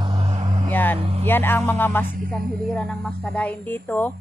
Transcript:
Yan. Yan ang mga isang hilira ng muscadine dito.